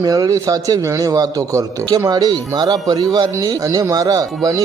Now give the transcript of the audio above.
મેલડી સાથે વેણી વાતો કરતો કે માડી, મારા પરિવારની અને મારા કુબાની.